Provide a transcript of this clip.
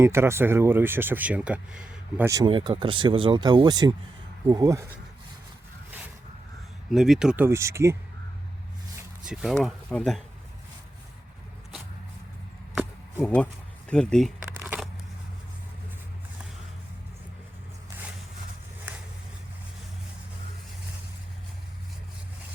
Тараса Григоровича Шевченка. Бачимо, яка красива золота осінь. Ого. Нові трутовички. Цікаво, правда. Ого, твердий.